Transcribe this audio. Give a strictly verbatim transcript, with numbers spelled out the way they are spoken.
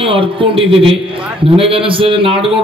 ನೀವು ಅರ್ತ್ಕೊಂಡಿದ್ದೀರಿ. ನನಗನ್ನಿಸ್ತದೆ ನಾಡಗೌಡ.